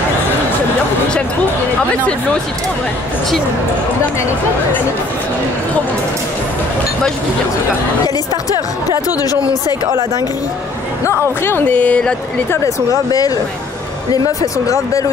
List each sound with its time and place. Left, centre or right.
11.1 s speech: left
14.1 s speech: left